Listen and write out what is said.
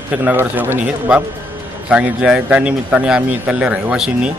प्रत्येक नगरसेवकांनी हेच बाब सांगितले आहे. त्यानिमित्ताने आम्ही इथल्या रहिवासींनी.